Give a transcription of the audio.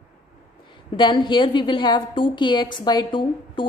Then here we will have 2kx by 2, 2.